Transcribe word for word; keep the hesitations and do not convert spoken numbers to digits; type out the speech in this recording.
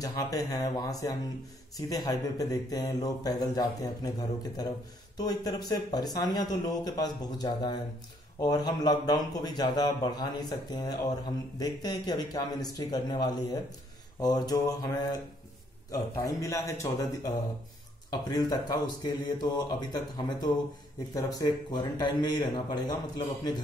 जहाँ पे हैं वहाँ से हम सीधे हाईवे पे देखते हैं लोग पैदल जाते हैं अपने घरों की तरफ। तो एक तरफ से परेशानियां तो लोगों के पास बहुत ज़्यादा हैं और हम लॉकडाउन को भी ज़्यादा बढ़ा नहीं सकते हैं। और हम देखते हैं कि अभी क्या मिनिस्ट्री करने वाली है। और जो हमें टाइम मिला है चौदह अप्रैल तक का, उसके लिए तो अभी तक हमें तो एक तरफ से क्वारंटाइन में ही रहना पड़ेगा, मतलब अपने घर।